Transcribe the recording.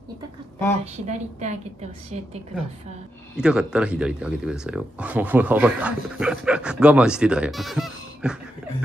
痛かったら左手上げて教えてください。痛かったら左手上げてくださいよ。分かった。我慢してたやん。